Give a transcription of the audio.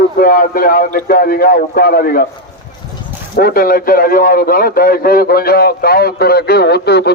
யாரும் நிக்காதீங்க, உட்காராதீங்க. கூட்ட நெரிசல் அதிகமாக இருக்கிறதுனால தயவு செய்து கொஞ்சம் காவல்துறைக்கு ஒத்துழைப்பு.